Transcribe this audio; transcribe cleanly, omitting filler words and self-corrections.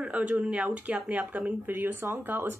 जो उन्होंने आउट किया अपने upcoming video song का, उस।